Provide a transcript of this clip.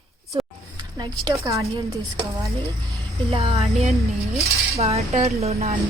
So next ఒక onion తీసుకోవాలి. ఇలా ఆనియన్ని వాటర్లో.